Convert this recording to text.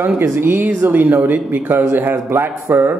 Skunk is easily noted because it has black fur.